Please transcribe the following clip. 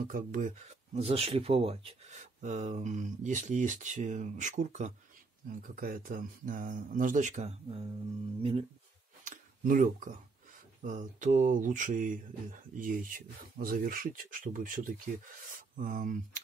Как бы зашлифовать. Если есть шкурка какая-то, наждачка, нулевка, то лучше ей завершить, чтобы все-таки.